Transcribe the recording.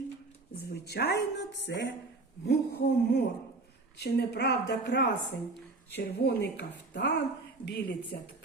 Звичайно, це мухомор. Чи не правда красень? Червоний кафтан, білі цятки.